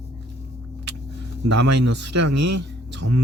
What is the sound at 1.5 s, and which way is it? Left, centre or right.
Speech, right.